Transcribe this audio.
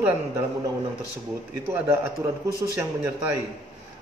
Dalam undang-undang tersebut itu ada aturan khusus yang menyertai.